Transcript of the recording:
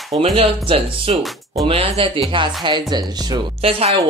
我们就整数，我们要在底下猜整数，再猜。